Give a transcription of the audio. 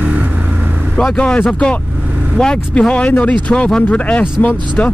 Right guys, I've got Wags behind on his 1200S Monster.